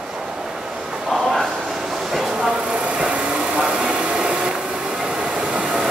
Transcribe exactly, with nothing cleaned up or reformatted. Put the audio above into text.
まもなくよんばんホーム各駅停車。